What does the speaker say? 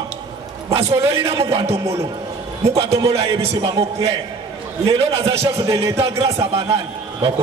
Basololi na Mukwantombolo. Mukwantombolo ayebisi bango clair: lelo naza chef de l'État grâce à banani?